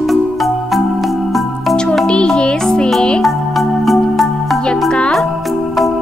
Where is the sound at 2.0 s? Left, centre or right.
Centre.